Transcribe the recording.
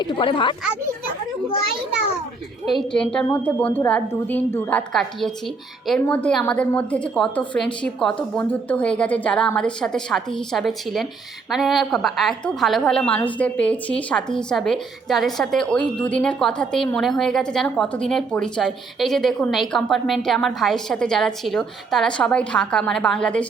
একটু পরে ভাত। এই ট্রেনটার মধ্যে বন্ধুরা দুদিন দুরাত কাটিয়েছি। এর মধ্যে আমাদের মধ্যে যে কত ফ্রেন্ডশিপ, কত বন্ধুত্ব হয়ে গেছে, যারা আমাদের সাথে সাথী হিসাবে ছিলেন। মানে এত ভালো ভালো মানুষদের পেয়েছি সাথী হিসাবে, যাদের সাথে ওই দুদিনের কথাতেই মনে হয়ে গেছে যেন কতদিনের পরিচয়। এই যে দেখুন না, এই কম্পার্টমেন্টে আমার ভাইয়ের সাথে যারা ছিল তারা সবাই ঢাকা মানে বাংলাদেশ।